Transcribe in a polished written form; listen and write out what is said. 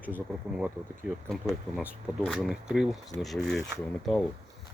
Хочу запропонувати отакий от комплект у нас подовжених крил з нержавіючого металу.